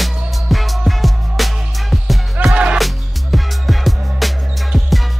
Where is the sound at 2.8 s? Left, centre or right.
Centre.